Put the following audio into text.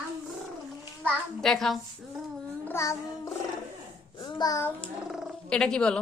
দেখাও, এটা কি বলো?